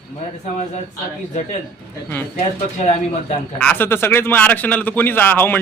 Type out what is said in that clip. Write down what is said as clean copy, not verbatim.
मराठा समाजासाठी झटेल तर त्याच पक्षाला आम्ही मतदान करणार. असं तर सगळेच मग आरक्षणाला तर कोणीच हाव.